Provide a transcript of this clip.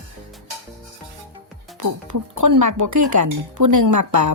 ผู้คนมักบ่คือกัน ผู้หนึ่งมักปลา